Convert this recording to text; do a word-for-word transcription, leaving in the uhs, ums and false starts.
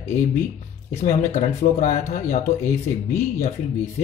A B, इसमें हमने current flow कराया था या तो ए से बी या फिर बी से।